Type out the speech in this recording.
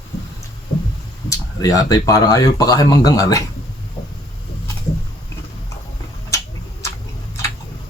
Riyatay parang ayaw pakain manggang are.